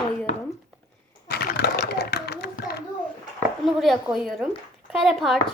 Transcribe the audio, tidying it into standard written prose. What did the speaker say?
Koyuyorum. Bunu buraya koyuyorum. Kare parça.